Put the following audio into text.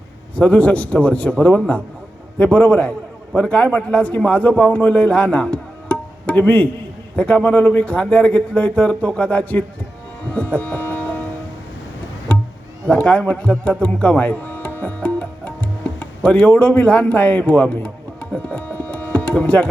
67 वर्ष, बरोबर ना? ते बरोबर आहे. पण काय म्हटलास की माझं पाहुणं लय लहान हा. म्हणजे मी त्याका म्हणालो मी खांद्यावर घेतलंय तर तो कदाचित आता काय म्हटलं तर तुमका माहीत, पण एवढं बी लहान नाही बुवा मी तुमच्या.